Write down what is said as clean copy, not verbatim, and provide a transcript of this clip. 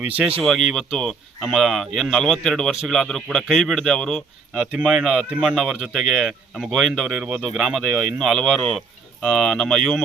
ವಿಶೇಷವಾಗಿ ಇವತ್ತು ನಮ್ಮ ಏನು 42 ವರ್ಷಗಳಾದರೂ ಕೂಡ ಕೈ ಬಿಡದೆ ಅವರು ತಿಮ್ಮಣ್ಣವರ ಜೊತೆಗೆ ನಮ್ಮ ಗೋವಿಂದವರು ಇರ್ಬೋದು, ಗ್ರಾಮದ ಇನ್ನೂ ಹಲವಾರು ನಮ್ಮ ಯುವ.